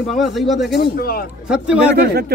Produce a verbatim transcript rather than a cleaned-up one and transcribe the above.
बाबा सही बात है कि नहीं? सत्य बात है।